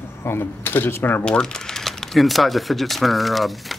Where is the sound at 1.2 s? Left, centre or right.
Centre.